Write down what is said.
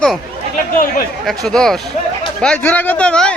110। ভাই জোড়া কত ভাই?